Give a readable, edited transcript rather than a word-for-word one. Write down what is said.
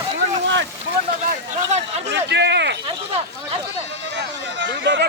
বাবা।